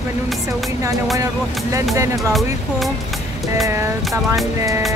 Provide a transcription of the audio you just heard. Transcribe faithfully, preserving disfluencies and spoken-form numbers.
تتمنون نسوي هنا، وين نروح بلندن نراويكم. آه طبعا.